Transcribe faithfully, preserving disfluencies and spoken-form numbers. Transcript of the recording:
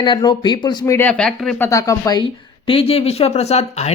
బ్యానర్లో peoples media factory పతాకంపై TG Vishwaprasad.